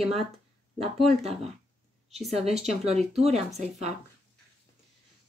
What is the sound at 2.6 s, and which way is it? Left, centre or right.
Speech, right.